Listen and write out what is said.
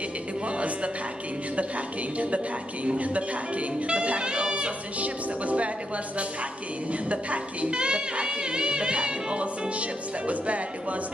It was the packing, the packing, the packing, the packing, the packing of us in ships that was bad. It was the packing, the packing, the packing, the packing all us in ships that was bad. It was.